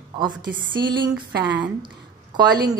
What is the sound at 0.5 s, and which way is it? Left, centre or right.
Music, centre.